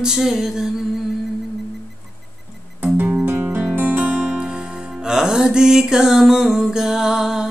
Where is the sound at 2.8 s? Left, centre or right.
Right.